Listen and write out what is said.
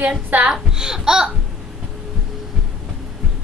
Again, stop. Oh.